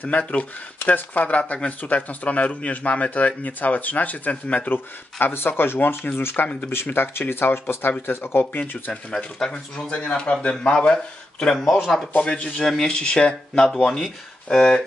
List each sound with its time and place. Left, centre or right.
0.1 s speech: left
4.7 s speech: left
9.1 s speech: centre
9.8 s speech: left
11.8 s speech: centre
12.2 s speech: left